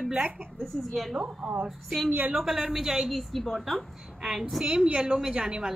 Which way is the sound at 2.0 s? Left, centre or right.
Right.